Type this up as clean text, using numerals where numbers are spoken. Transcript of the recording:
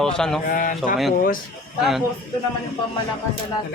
No? Yan, So ngayon, tapos, Ngayon. Tapos, ito naman yung pangmalakasan natin.